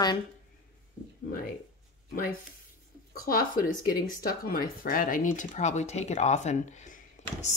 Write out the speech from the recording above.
My clawfoot is getting stuck on my thread. I need to probably take it off and